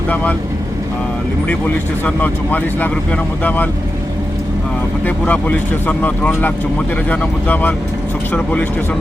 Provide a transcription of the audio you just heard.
મુદ્દામાલ, લીંબડી પોલીસ સ્ટેશનનો 44 લાખ રૂપિયાનો મુદ્દામાલ, ફતેપુરા પોલીસ સ્ટેશનનો 3,74,000નો મુદ્દામાલ, સુખસર પોલીસ સ્ટેશનનો.